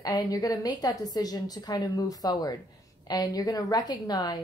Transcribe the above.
And you're going to make that decision to kind of move forward. And you're going to recognize